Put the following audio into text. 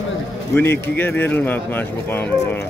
12 ga berilmabdi mana shu buqamiz mana.